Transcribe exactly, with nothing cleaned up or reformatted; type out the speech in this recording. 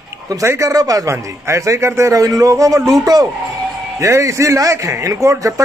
तुम सही कर रहे हो पासवान जी, ऐसा ही करते रहो, इन लोगों को लूटो, ये इसी लायक हैं। इनको जब तक।